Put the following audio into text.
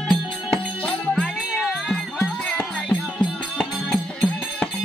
அடியாள் வந்தேனையம்மா.